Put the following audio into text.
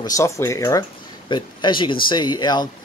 A software error, but as you can see, our